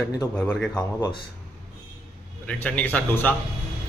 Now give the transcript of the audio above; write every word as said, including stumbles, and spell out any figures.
चटनी तो भर भर के खाऊंगा बॉस। रेड चटनी के साथ डोसा।